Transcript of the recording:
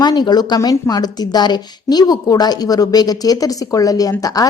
ಅಭಿಮಾನಿಗಳು ಕಮೆಂಟ್ ಮಾಡುತ್ತಿದ್ದಾರೆ. ನೀವು ಕೂಡ ಇವರು ಬೇಗ ಚೇತರಿಸಿಕೊಳ್ಳಲಿ ಅಂತ.